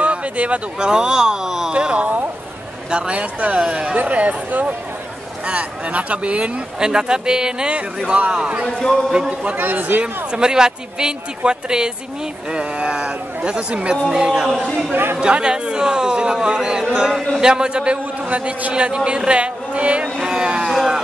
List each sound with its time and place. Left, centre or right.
0.0 s a sound: right
0.7 s speech: centre
1.7 s a man's voice: right
3.2 s speech: right
6.8 s speech: centre
8.1 s speech: right
8.7 s a man's voice: centre
9.6 s a man's voice: right
10.3 s a man's voice: centre
18.2 s a man's voice: right
20.2 s a sound: centre
20.6 s a sound: centre